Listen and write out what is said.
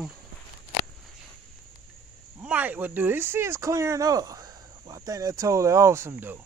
Might would do. You see it's clearing up. Well, I think that's totally awesome though.